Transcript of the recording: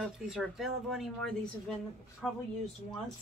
If these are available anymore. These have been probably used once.